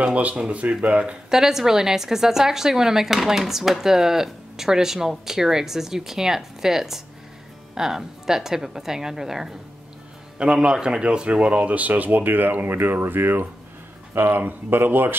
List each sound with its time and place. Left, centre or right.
0.0 s speech: right
1.3 s speech: centre; by 15.1 s right